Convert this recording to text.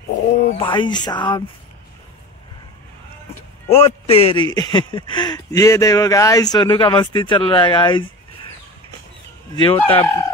ओ भाई साहब, ओ तेरी। ये देखो गाइस, सोनू का मस्ती चल रहा है गाइस। ये होता है।